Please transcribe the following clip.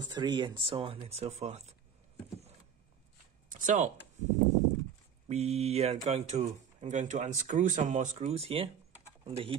3, and so on and so forth. So I'm going to unscrew some more screws here on the heat.